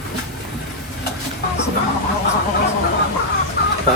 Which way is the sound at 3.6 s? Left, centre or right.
Left.